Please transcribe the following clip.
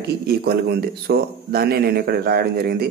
ఈక్వల్గా ఉంది. సో దాన్నే నేను ఇక్కడ రాయడం జరిగింది.